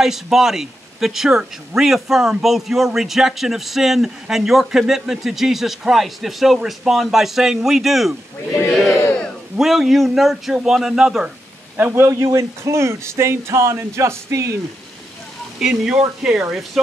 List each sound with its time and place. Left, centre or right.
0.0 s speech: centre
8.8 s battle cry: left
9.6 s speech: centre
11.2 s speech: right
15.6 s speech: centre
16.2 s speech: centre